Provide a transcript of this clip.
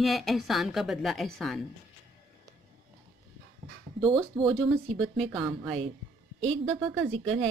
है एहसान का बदला एहसान। दोस्त वो जो मुसीबत में काम आए। एक दफ़ा का जिक्र है।